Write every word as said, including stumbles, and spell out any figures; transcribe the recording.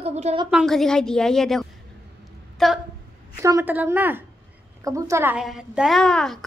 कबूतर का पंख दिखाई दिया है, ये देखो। तो इसका मतलब ना कबूतर आया है। दया।